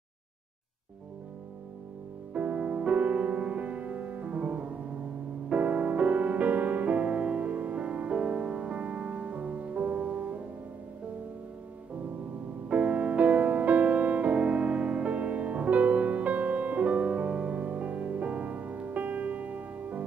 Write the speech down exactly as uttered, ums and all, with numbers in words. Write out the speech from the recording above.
(no speech)